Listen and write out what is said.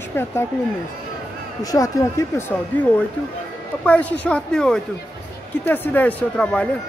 Espetáculo mesmo. O shortinho aqui, pessoal, de 8. Opa, esse short de 8. Que tecido é esse que o senhor trabalha?